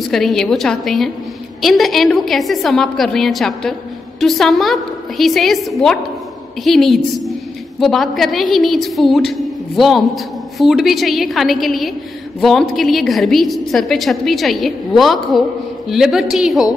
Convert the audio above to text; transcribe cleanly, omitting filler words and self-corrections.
करें, ये वो चाहते हैं। In the end वो कैसे सम अप कर रहे हैं chapter? To sum up he says what he needs. वो बात कर रहे हैं he needs food, warmth, food भी चाहिए खाने के लिए, वार्मथ के लिए घर भी, सर पे छत भी चाहिए, वर्क हो, लिबर्टी हो।